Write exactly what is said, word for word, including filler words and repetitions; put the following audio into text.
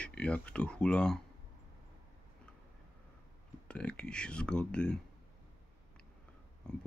Jak to hula. Tutaj jakieś zgody.